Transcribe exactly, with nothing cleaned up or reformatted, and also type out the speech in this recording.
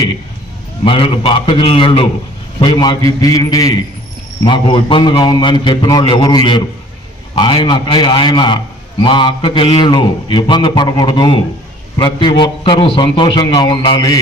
మరి అక్క చెల్లెళ్ళు పోయి మాకు ఇది తీయండి, మాకు ఇబ్బందిగా ఉందని చెప్పిన వాళ్ళు ఎవరూ లేరు. ఆయన ఆయన మా అక్క చెల్లెళ్ళు ఇబ్బంది పడకూడదు, ప్రతి ఒక్కరూ సంతోషంగా ఉండాలి.